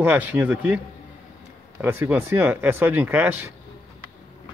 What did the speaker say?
Borrachinhas aqui. Elas ficam assim, ó, é só de encaixe.